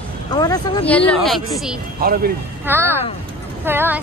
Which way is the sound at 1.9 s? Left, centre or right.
Right.